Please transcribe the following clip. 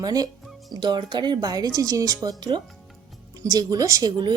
মানে দরকারের বাইরে যে জিনিসপত্র যেগুলো সেগুলো।